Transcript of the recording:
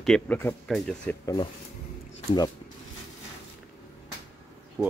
เก็บแล้วครับใกล้จะเสร็จแล้วเนาะ สำหรับ พวก